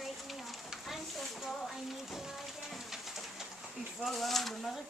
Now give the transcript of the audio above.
Great meal. I'm so full I need to lie down. Before long, the mother.